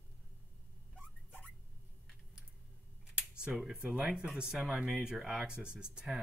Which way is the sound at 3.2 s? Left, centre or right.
Centre.